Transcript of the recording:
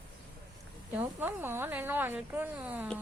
เดี๋ยวป้าหมอหน่อยๆเดี๋ยวจุน